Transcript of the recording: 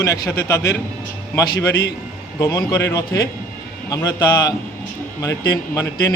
একসাথে তাদের মাসিবাড়ি গমন করে রথে। আমরা তা মানে টেনে।